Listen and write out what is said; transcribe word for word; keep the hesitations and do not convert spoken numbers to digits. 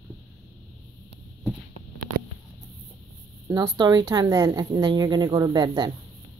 No story time then, and then you're gonna go to bed then.